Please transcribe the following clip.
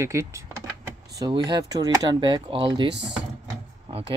Check it. So we have to return back all this. Okay.